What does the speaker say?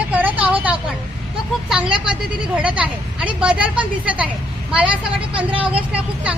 करत आहोत आपण, तो खूप चांगल्या पद्धतीने घडत आहे आणि बदल पण दिसत आहे. मला असं वाटतं 15 ऑगस्टला खूप चांगल्या.